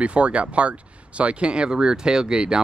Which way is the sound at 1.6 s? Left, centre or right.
Right.